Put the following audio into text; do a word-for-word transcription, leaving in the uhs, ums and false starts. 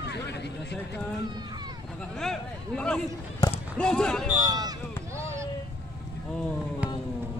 Menyelesaikan. Apakah ulang lagi? Rosa. Oh.